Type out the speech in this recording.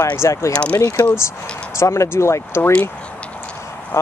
Exactly how many coats, so I'm going to do like 3.